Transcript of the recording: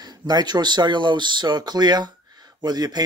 Nitrocellulose clear, whether you paint.